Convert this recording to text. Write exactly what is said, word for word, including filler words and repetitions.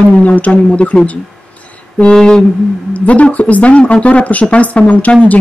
I nauczaniu młodych ludzi. Według zdaniem autora, proszę Państwa, nauczanie